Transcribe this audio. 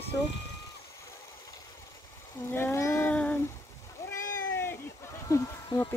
So, yan. Mga.